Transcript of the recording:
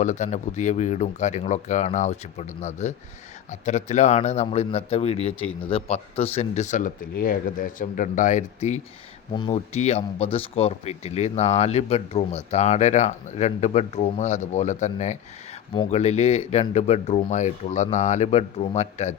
തന്നെ പുതിയ വീടും കാര്യങ്ങളൊക്കെയാണ് ആവശ്യപ്പെടുന്നത്. അത്തരത്തിലാണ് നമ്മൾ ഇന്നത്തെ വീഡിയോ ചെയ്യുന്നത്. 10 സെൻറ്റ് സ്ഥലത്തിൽ ഏകദേശം 2350 സ്ക്വയർ ഫീറ്റിൽ 4 ബെഡ്റൂം, താഴെ 2 ബെഡ്റൂം, അതുപോലെ തന്നെ മുകളിൽ 2 ബെഡ്റൂമായിട്ടുള്ള 4 ബെഡ്റൂം അറ്റാച്ച്.